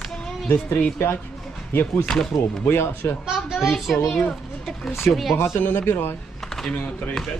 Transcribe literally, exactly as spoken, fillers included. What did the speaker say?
Десь три і п'ять. Якусь на пробу, бо я ще Пап, давай ще рідко ловив. Таку. Все, багато не набирай. Именно три і п'ять.